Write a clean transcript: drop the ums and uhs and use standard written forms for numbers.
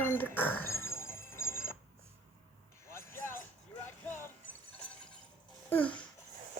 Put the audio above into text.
Kazandık.